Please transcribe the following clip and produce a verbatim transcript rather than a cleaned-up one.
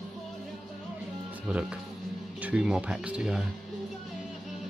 Let's have a look. Two more packs to go.